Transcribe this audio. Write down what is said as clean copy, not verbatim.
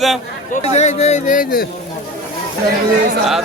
এই।